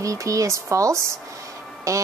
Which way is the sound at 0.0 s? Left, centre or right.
Right.